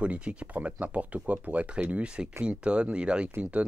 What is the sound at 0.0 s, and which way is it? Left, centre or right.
Speech, right.